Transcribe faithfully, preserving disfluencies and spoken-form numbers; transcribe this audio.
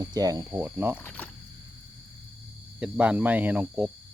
แจ้งโพดเนาะ เฮ็ดบ้านใหม่ให้น้องกบ